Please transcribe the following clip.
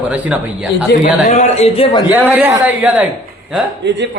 વરસના પૈયા. આ એ જે તો યાદ આવ્યું. એ જે 15 યાદ આવ્યું, યાદ આવ્યું, યાદ આવ્યું. હે? એ જે.